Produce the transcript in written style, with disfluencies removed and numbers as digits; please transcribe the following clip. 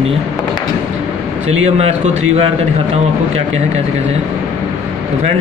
नहीं है। चलिए अब मैं इसको 3 वायर का दिखाता हूँ आपको क्या क्या है, कैसे कैसे है। तो फ्रेंड।